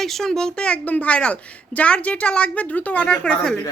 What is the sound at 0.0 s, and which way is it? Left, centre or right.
A woman's voice, centre.